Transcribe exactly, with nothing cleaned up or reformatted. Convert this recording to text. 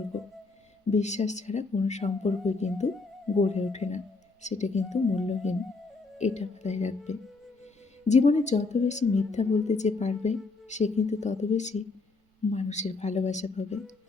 বিশ্বাস ছাড়া কোনো সম্পর্কই কিন্তু গড়ে ওঠে না, সেটা কিন্তু মূল্যহীন, এটা মাথায় রাখবে। জীবনে যত বেশি মিথ্যা বলতে যে পারবে সে কিন্তু তত বেশি মানুষের ভালোবাসা পাবে।